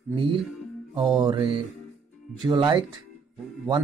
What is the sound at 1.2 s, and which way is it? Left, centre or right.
Speech, centre.